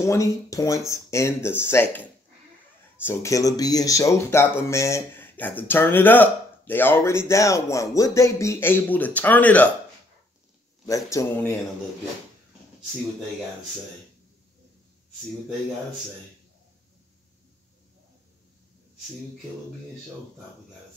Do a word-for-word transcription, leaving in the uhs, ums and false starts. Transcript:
twenty points in the second. So Killer B and Showstopper, man, got to turn it up. They already down one. Would they be able to turn it up? Let's tune in a little bit. See what they gotta say. See what they gotta say. See what Killer B and Showstopper gotta say.